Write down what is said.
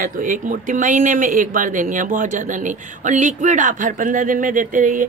तो एक मुट्ठी महीने में एक बार देनी है, बहुत ज़्यादा नहीं। और लिक्विड आप हर 15 दिन में देते रहिए।